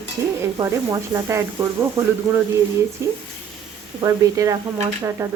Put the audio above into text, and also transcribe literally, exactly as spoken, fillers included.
এরপরে মশলাটা অ্যাড করব। হলুদ গুঁড়ো দিয়ে দিয়েছি। এরপর বেটে রাখা মশলাটা।